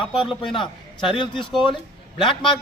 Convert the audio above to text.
వ్యాపారులపైన చర్యలు తీసుకోవాలి. Black market.